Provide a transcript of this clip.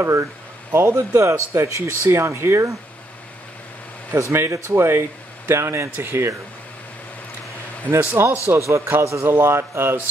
All the dust that you see on here has made its way down into here. And this also is what causes a lot of